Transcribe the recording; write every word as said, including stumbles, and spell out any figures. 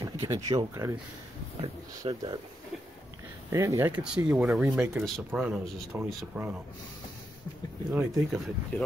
Making a joke. I didn't. I said that. Andy, I could see you in a remake of The Sopranos as Tony Soprano. You don't even think of it, you know.